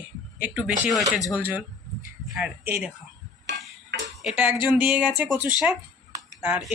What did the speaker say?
একটু বেশি হয়েছে ঝোল ঝোল। আর এই দেখো, এটা একজন দিয়ে গেছে কচুর শাক, আর।